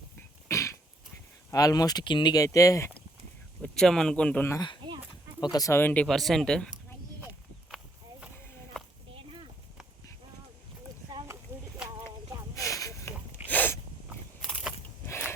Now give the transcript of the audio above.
Almost కిందికి అయితే వచ్చామనుకుంటున్నా, ఒక 70%. గుడికి రావాలంటే అమ్మ.